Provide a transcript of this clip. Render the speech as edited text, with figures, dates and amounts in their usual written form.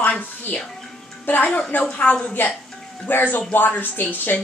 On here. But I don't know how we'll get, where's a water station?